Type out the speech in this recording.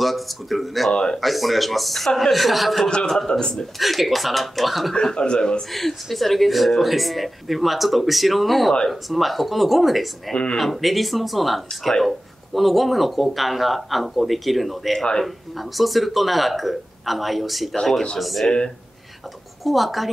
だわって作ってるんでね。はい、お願いします。そんな登場だったんですね。結構さらっと。ありがとうございます。スペシャルゲストですね。そうですね。で、まあちょっと後ろの、そのまあここのゴムですね。レディースもそうなんですけど、ここのゴムの交換がこうできるので、そうすると長く愛用していただけますし、あとここ分かり